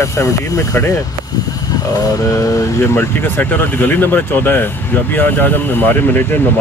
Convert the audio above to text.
F17 में खड़े हैं और ये मल्टी का सेक्टर और गली नंबर 14 है, जो अभी आज हम हमारे मैनेजर।